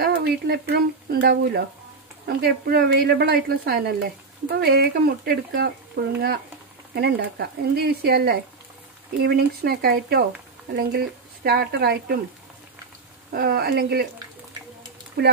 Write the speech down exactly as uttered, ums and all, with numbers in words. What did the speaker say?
വീട്ടിലെപ്പോഴും ഉണ്ടാവുമല്ലോ, നമുക്ക് എപ്പോഴും അവൈലബിൾ ആയിട്ടുള്ള സാധനമല്ലേ. അപ്പോൾ വേഗം മുട്ട എടുക്കുക, പുഴുങ്ങുക, അങ്ങനെ ഉണ്ടാക്കുക. എന്ത് ഈസിയല്ലേ. ഈവനിങ് സ്നാക്കായിട്ടോ അല്ലെങ്കിൽ സ്റ്റാർട്ടറായിട്ടും അല്ലെങ്കിൽ.